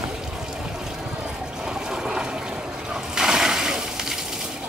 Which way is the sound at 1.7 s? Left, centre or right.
Centre.